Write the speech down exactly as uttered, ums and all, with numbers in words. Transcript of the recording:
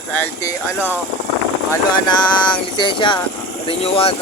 Sa L T, ano, ano ng lisensya, renewal.